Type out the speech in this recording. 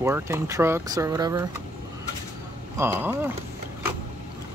Working trucks or whatever. Aw.